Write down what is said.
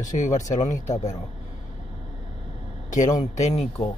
Soy barcelonista, pero quiero un técnico.